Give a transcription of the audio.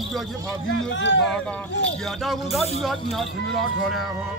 Ya da bu ga du ya nya ti la tore ho.